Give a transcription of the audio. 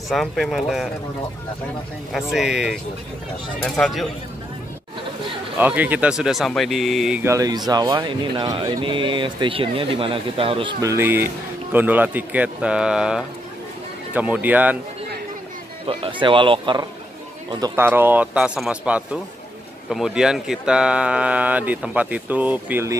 Sampai mana? Asik. Main salju. Oke, kita sudah sampai di Karuizawa. Ini stationnya di mana kita harus beli gondola tiket, kemudian sewa locker untuk taruh tas sama sepatu. Kemudian kita di tempat itu pilih.